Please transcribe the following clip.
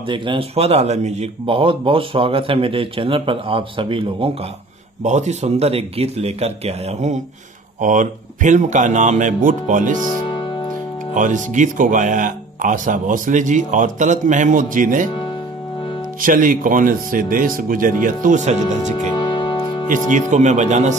देख रहे हैं स्वर आलम म्यूजिक। बहुत बहुत स्वागत है मेरे चैनल पर आप सभी लोगों का। बहुत ही सुंदर एक गीत लेकर के आया हूं और फिल्म का नाम है बूट पॉलिश और इस गीत को गाया आशा भोसले जी और तलत महमूद जी ने। चली कौन से देश गुजरिया तू सज धज के। इस गीत को मैं बजाना।